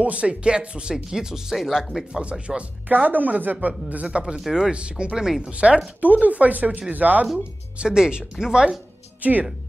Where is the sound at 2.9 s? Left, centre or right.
Right.